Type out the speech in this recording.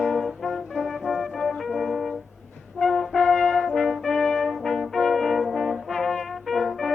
(no speech)